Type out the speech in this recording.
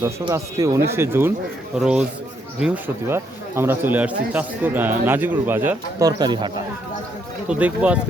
দর্শক, আজকে 19শে জুন রোজ বৃহস্পতিবার আমরা চলে আসছি চাঁচকৈড় নাজিরপুর বাজার তরকারি হাটা। তো দেখবো আজকে।